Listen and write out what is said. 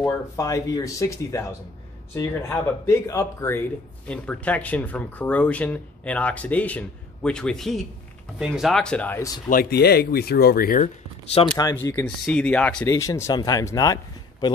4, 5 years, 60,000. So you're going to have a big upgrade in protection from corrosion and oxidation, which with heat, things oxidize, like the egg we threw over here. Sometimes you can see the oxidation, sometimes not.